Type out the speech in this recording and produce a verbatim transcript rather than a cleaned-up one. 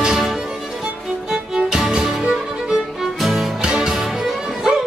(no speech)